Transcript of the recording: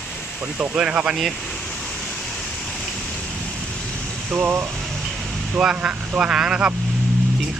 ฝนตกด้วยนะครับวันนี้ ตัวหางนะครับ สิน